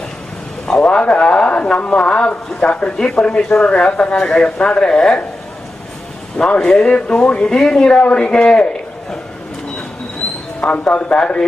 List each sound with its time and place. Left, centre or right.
0.6 s a sound: centre
0.9 s speech: left
6.6 s speech: centre
7.9 s speech: left
10.6 s speech: left